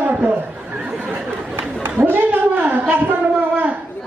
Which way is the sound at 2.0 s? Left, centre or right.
Right.